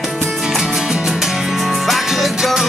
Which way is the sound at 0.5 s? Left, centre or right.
Centre.